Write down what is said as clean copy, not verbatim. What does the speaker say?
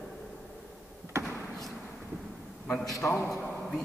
Man staunt, wie